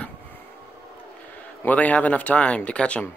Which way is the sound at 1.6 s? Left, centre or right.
Left.